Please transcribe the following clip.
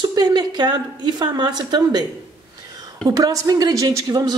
Supermercado e farmácia também. O próximo ingrediente que vamos